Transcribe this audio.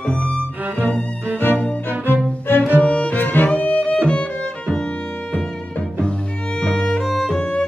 (no speech)